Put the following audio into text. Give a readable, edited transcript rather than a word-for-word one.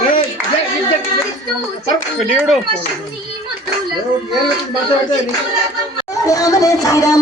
రామనే Srirama.